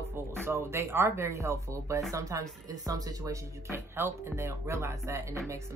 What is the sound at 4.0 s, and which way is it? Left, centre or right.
Speech, right.